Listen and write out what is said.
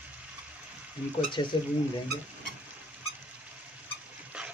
इनको अच्छे से भून लेंगे।